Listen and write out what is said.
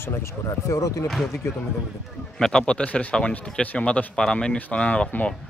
Να έχει σκοράρει. Θεωρώ ότι είναι πιο δίκαιο το 0-0. Μετά από 4 αγωνιστικές η ομάδα σου παραμένει στον ένα βαθμό.